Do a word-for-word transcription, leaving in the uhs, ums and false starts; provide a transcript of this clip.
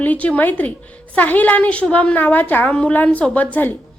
मुलीची मैत्री साहिल आणि शुभम नावाच्या मुलांसोबत झाली.